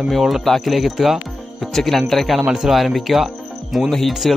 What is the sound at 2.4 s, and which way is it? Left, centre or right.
Speech, centre.